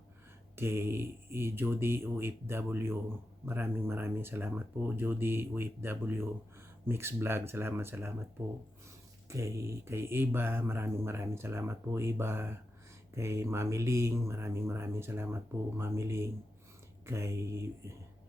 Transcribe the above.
Kay Jody OFW, maraming maraming salamat po. Jody OFW Mix Vlog, salamat salamat po. Kay Eva, maraming maraming salamat po, Eva. Kay Mami Ling, maraming maraming salamat po, Mami Ling. Kay